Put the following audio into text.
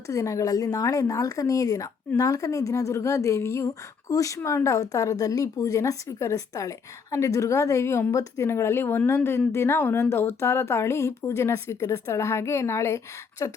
ದಿನಗಳಲ್ಲಿ ನಾಳೆ ನಾಲ್ಕನೇ ದಿನ ದುರ್ಗಾದೇವಿಯು ಕೂಷ್ಮಾಂಡ ಅವತಾರದಲ್ಲಿ ಪೂಜೆನ ಸ್ವೀಕರಿಸ್ತಾಳೆ. ಅಂದರೆ ದುರ್ಗಾದೇವಿ 9 ದಿನಗಳಲ್ಲಿ ಒಂದೊಂದು ದಿನ ಒಂದೊಂದು ಅವತಾರ ತಾಳಿ ಪೂಜೆನ ಸ್ವೀಕರಿಸ್ತಾಳೆ. ಹಾಗೆ ನಾಳೆ.